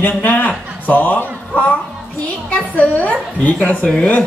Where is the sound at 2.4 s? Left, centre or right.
Left.